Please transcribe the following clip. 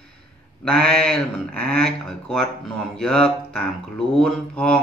ដែលមិនអាចឲ្យគាត់នាំយកតាមខ្លួនផង។